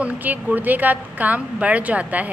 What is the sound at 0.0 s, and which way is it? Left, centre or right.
A woman's voice, right.